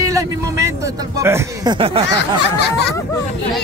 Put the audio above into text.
En mi momento está el guapo.